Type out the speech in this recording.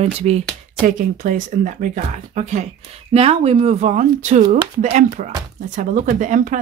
To be taking place in that regard. Okay, now we move on to the Emperor. Let's have a look at the Emperor.